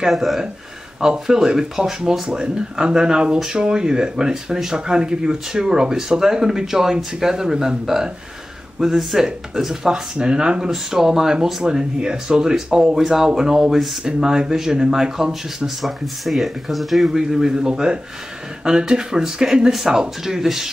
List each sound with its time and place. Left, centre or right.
0.1 s speech: centre
1.0 s speech: centre
2.2 s a man's voice: right
10.1 s a man's voice: right; by 17.1 s centre
17.1 s a man's voice: centre